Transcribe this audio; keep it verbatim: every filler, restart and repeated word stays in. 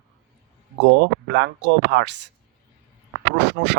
গ blank verse. প্রশ্ন।